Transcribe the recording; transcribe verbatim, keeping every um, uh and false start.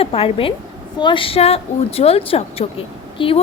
পারবেন ফর্সা, উজ্জ্বল, চকচকে। কী?